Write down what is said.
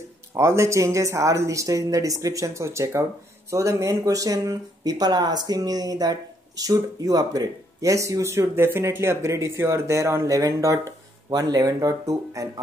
All the changes are listed in the description, so check out. So the main question people are asking me that should you upgrade? Yes, you should definitely upgrade if you are there on 11.1, 11.2 and